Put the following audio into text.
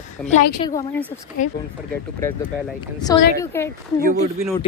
Like, share, comment and subscribe. Don't forget to press the bell icon so that you get you would be notified.